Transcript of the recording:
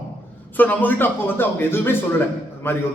So நம்மகிட்ட அப்போ வந்து அவங்க எதுவுமே சொல்லலை. அந்த மாதிரி ஒரு.